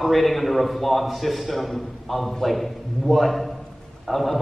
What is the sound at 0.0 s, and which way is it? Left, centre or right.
A man's voice, centre.